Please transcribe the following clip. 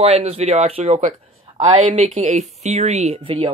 Before I end this video, actually, real quick, I am making a theory video.